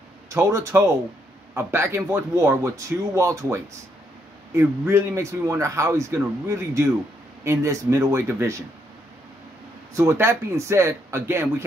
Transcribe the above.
toe-to-toe, a back-and-forth war with two welterweights, it really makes me wonder how he's going to really do in this middleweight division. So with that being said, again, we